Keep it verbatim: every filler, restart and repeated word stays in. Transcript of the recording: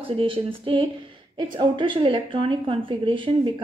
Oxidation state, its outer shell electronic configuration becomes.